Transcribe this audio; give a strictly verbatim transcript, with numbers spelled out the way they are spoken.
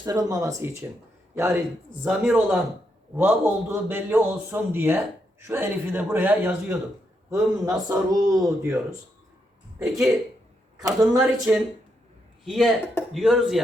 Karıştırılmaması için, yani zamir olan vav olduğu belli olsun diye şu elifi de buraya yazıyorduk. Hım nasaru diyoruz. Peki kadınlar için hiye diyoruz ya.